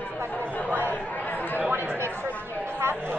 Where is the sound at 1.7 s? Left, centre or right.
Right.